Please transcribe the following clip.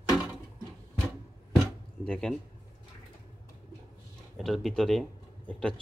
দেখেন, এটার ভিতরে একটা।